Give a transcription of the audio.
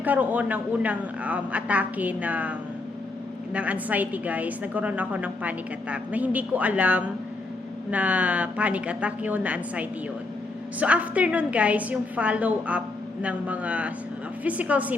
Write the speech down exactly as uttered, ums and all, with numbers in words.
Nagkaroon ng unang um, atake ng ng anxiety, guys, nagkaroon ako ng panic attack na hindi ko alam na panic attack yon, na anxiety yon. So after nun, guys, yung follow-up ng mga physical.